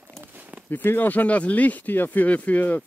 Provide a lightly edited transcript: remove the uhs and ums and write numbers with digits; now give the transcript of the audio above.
Mir fehlt auch schon das Licht hier für.